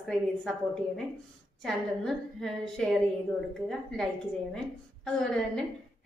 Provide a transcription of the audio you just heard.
Subscribe ചെയ്ത് support ചെയ്യണേ. ചാനലൊന്ന് ഷെയർ ചെയ്ത് കൊടുക്കുക, ലൈക്ക് ചെയ്യണേ. അതുപോലെ തന്നെ.